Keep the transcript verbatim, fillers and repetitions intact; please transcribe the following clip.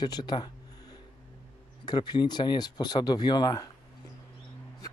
Czy ta kropielnica nie jest posadowiona w